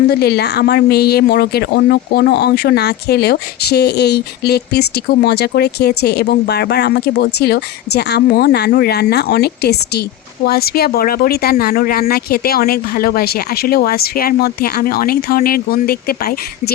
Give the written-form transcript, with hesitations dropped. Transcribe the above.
আলহামদুলিল্লাহ, আমার মেয়ে মোরগের অন্য কোনো অংশ না খেলেও সে এই লেগ পিসটি খুব মজা করে খেয়েছে এবং বারবার আমাকে বলছিল যে আম্মু, নানুর রান্না অনেক টেস্টি। ওয়াসফিয়া বরাবরই তার নানুর রান্না খেতে অনেক ভালোবাসে। আসলে ওয়াসফিয়ার মধ্যে আমি অনেক ধরনের গুণ দেখতে পাই।